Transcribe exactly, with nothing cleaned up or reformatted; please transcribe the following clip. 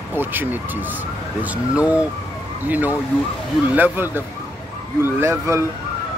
Opportunities. There's no, you know, you, you level the, you level.